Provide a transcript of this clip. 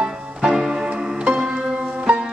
(no speech)